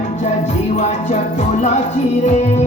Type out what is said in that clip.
जीवाच्या तोलाची रे.